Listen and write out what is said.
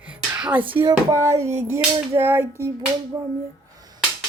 হাসিও পায়, রেগেও যায়, কি বলবো আমি।